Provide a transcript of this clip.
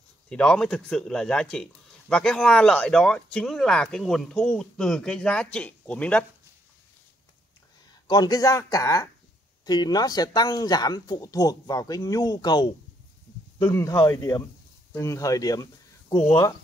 Thì đó mới thực sự là giá trị. Và cái hoa lợi đó chính là cái nguồn thu từ cái giá trị của miếng đất. Còn cái giá cả thì nó sẽ tăng giảm phụ thuộc vào cái nhu cầu từng thời điểm của.